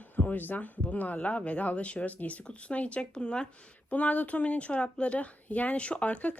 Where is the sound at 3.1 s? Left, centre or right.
Left.